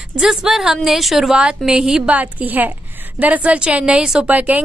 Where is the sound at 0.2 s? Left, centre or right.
Centre.